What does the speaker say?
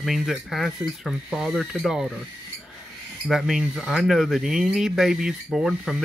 Means it passes from father to daughter. That means I know that any babies born from